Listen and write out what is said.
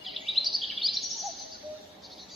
(no speech)